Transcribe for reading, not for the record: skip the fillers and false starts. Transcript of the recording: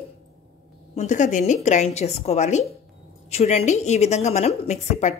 ముందుగా దీన్ని గ్రైండ్ చేసుకోవాలి. చూడండి, ఈ విధంగా మనం మిక్సీ పట్టి